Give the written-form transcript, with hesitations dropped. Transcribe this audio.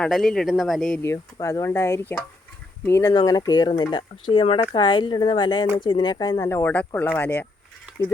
കടലിലിടുന്ന വലയില്ലയോ, അപ്പോൾ അതുകൊണ്ടായിരിക്കാം മീനൊന്നും അങ്ങനെ കയറുന്നില്ല. പക്ഷേ നമ്മുടെ കായലിലിടുന്ന വല എന്ന് വെച്ചാൽ ഇതിനേക്കാൾ നല്ല ഉടക്കുള്ള വലയാണ്. ഇത്.